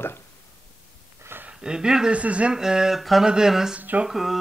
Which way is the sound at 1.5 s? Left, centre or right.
Centre.